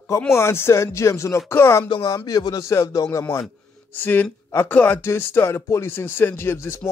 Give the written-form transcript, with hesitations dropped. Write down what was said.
Come on, St. James, you know, calm down and behave yourself down there, man. Seeing, according to his story, the police in St. James this morning.